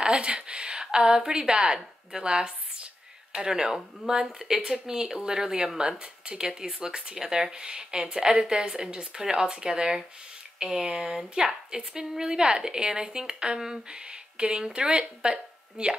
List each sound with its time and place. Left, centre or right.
0.0 s speech: right